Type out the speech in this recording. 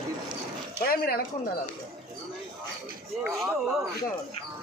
భయ్యా మీరు వెనక్కు ఉండాలి అంతే.